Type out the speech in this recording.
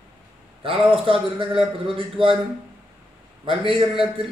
കാലാവസ്ഥാ ദുരന്തങ്ങളെ പ്രതിരോധിക്കുവാനും മലിനീകരണത്തിൽ.